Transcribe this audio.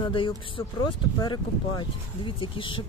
Треба його все просто перекопати. Дивіться, які.